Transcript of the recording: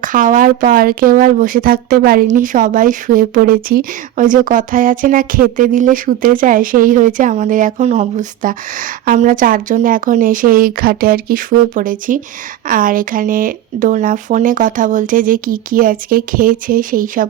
খাওয়ার পর কেউ আর বসে থাকতে পারিনি, সবাই শুয়ে পড়েছি। ওই যে কথায় আছে না, খেতে দিলে শুতে চায়, সেই হয়েছে আমাদের এখন অবস্থা। আমরা চারজনে এখন এসে এই ঘাটে আর কি শুয়ে পড়েছি। আর এখানে ডোনা ফোনে কথা বলছে যে কি কি আজকে খেয়েছে সেই সব।